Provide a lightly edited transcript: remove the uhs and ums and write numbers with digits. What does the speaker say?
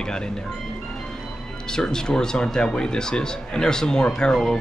Got in there. Certain stores aren't that way, this is. And there's some more apparel.